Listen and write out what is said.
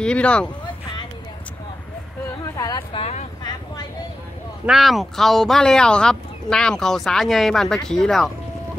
พี่น้อง เออ เฮาสารัดปลา น้ำเข้ามาแล้วครับ น้ำเข้าสาใหญ่บ้านปะขีแล้ว